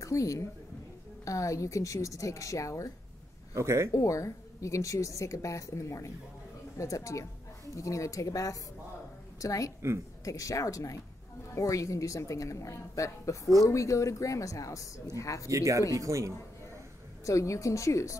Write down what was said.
Clean, you can choose to take a shower. Okay. Or you can choose to take a bath in the morning. That's up to you. You can either take a bath tonight, take a shower tonight, or you can do something in the morning. But before we go to Grandma's house, you have to be clean. You gotta be clean. So you can choose.